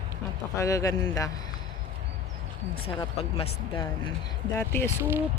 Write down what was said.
Napakaganda. Ang sarap pagmasdan. Dati super.